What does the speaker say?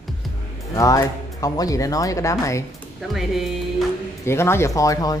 Rồi, không có gì để nói với cái đám này. Đám này thì chỉ có nói về phôi thôi.